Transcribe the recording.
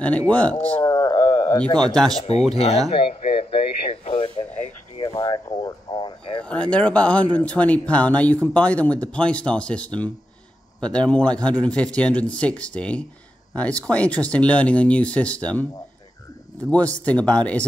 And it works. And you've got a dashboard here. I think that they should put an HDMI port on every. And they're about £120. Now you can buy them with the Pi-Star system, but they're more like 150, 160. It's quite interesting learning a new system. The worst thing about it is